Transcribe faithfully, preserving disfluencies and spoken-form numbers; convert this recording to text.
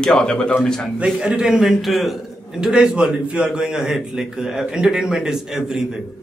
क्या होता है बताओ निशान? Like entertainment uh, in today's world, if you are going ahead, like uh, entertainment is everywhere.